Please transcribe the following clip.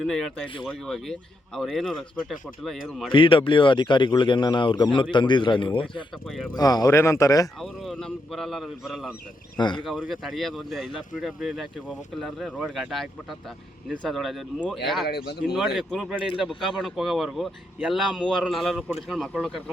ಹೇಳ್ತಾ ಇದ್ದೀವಿ ಹೋಗಿ ಹೋಗಿ, ಅವ್ರೇನು ರೆಸ್ಪೆಕ್ಟೇ ಕೊಟ್ಟಿಲ್ಲ, ಏನು ಮಾಡಿ. PW ಅಧಿಕಾರಿಗಳಿಗೆ ಅವ್ರ ಗಮನಕ್ಕೆ ತಂದಿದ್ರಾ ನೀವು? ಅವ್ರೇನಂತಾರೆ? ಅವರು ನಮ್ಗೆ ಬರಲ್ಲ, ನಮಗೆ ಬರಲ್ಲ ಅಂತಾರೆ. ಈಗ ಅವ್ರಿಗೆ ತಡೆಯೋದು ಒಂದೇ, ಇಲ್ಲ PW ಇಲಾಖೆಗೆ ಹೋಗ್ಬೇಕಿಲ್ಲ ಅಂದ್ರೆ ರೋಡ್ ಗಡ್ಡ ಹಾಕ್ಬಿಟ್ಟಂತ ನಿಲ್ಸೋದು. ಇನ್ನು ನೋಡ್ರಿ, ಕುರುಬಳ್ಳಿಯಿಂದ ಬುಕ್ಕಾಬಣಕ್ಕೆ ಹೋಗೋವರೆಗೂ ಎಲ್ಲ ಮೂವರು ನಾಲ್ವರು ಕುಡಿಸ್ಕೊಂಡು ಮಕ್ಕಳನ್ನ ಕರ್ಕೊಂಡು.